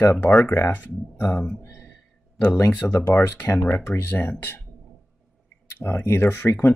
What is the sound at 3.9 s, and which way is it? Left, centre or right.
Speech, left.